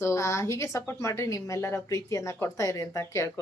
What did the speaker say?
ಹೀಗೆ ಸಪೋರ್ಟ್ ಮಾಡ್ರಿ, ನಿಮ್ಮೆಲ್ಲರ ಪ್ರೀತಿಯನ್ನ ಕೊಡ್ತಾ ಇರಿ ಅಂತ ಕೇಳ್ಕೊ.